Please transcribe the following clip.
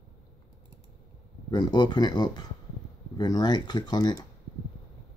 Then open it up, then right click on it.